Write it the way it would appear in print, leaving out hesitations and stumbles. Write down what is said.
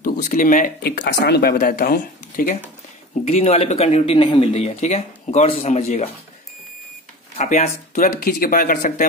तो उसके लिए मैं एक आसान उपाय बताता हूँ, ठीक है। ग्रीन वाले पे कंटिन्यूटी नहीं मिल रही है, ठीक है, गौर से समझिएगा। आप यहाँ तुरंत खींच के पता कर सकते हैं।